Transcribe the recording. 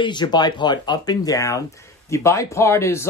Your bipod up and down. The bipod is